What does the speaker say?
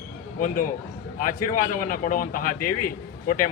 ಒಂದು ಆಶೀರ್ವಾದವನ್ನು ಕೊಡುವಂತಹ ದೇವಿ ಕೋಟೆ.